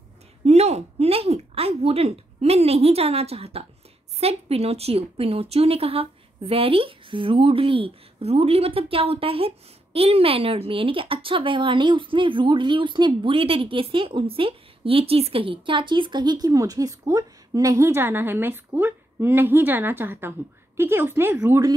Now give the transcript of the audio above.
No, नहीं, I wouldn't, मैं नहीं जाना चाहता। सेड पिनोचियो, पिनोचियो ने कहा। Very rudely, rudely मतलब क्या होता है? इल मैनर्ड में, यानी कि अच्छा व्यवहार नहीं। उसने रूडली, उसने बुरे तरीके से उनसे ये चीज कही। क्या चीज कही? कि मुझे स्कूल नहीं जाना है, मैं स्कूल नहीं जाना चाहता हूँ। ठीक है, उसने रूडली।